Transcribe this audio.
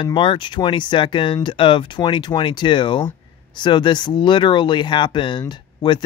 On March 22nd of 2022, so this literally happened within